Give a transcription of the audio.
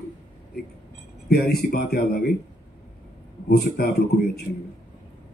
एक प्यारी सी बात याद आ गई, हो सकता है आप लोग को भी अच्छा लगे।